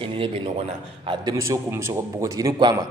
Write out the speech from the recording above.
I ni ne bɛ ɲɔgɔn na. A denmuso ko, muso npogotiginin ko a ma.